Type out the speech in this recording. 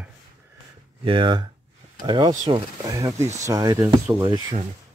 Yeah, I have these side insulation.